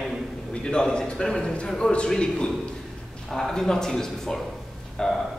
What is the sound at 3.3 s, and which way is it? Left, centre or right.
A man's voice, centre.